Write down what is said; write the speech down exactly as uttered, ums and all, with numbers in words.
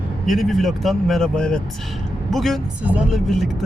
Yeni bir vlogtan merhaba, evet. Bugün sizlerle birlikte.